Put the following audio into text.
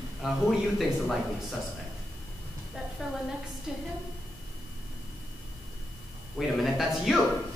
Who do you think's the likeliest suspect? That fella next to him? Wait a minute, that's you!